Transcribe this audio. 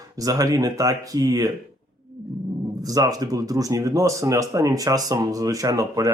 Взагалі не такі завжди були дружні відносини. Останнім часом, звичайно, поляки.